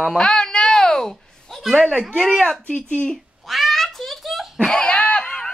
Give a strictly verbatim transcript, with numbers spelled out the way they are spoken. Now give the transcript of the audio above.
Mama. Oh no! Layla, giddy up, T T. Giddy up!